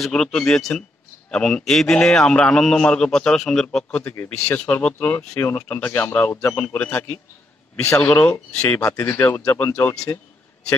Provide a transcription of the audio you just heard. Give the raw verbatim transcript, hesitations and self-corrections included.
গুরুত্ব দিয়েছেন এবং এই দিনে আমরা আনন্দমার্গ প্রচারক সংঘের পক্ষ থেকে বিশ্বের সর্বত্র সেই অনুষ্ঠানটাকে আমরা উদযাপন করে থাকি। বিশালগড়ও সেই ভাতৃদ্বিতীয়া উদযাপন চলছে।